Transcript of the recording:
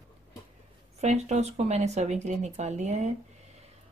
French toast को मैंने serving के लिए निकाल लिया है।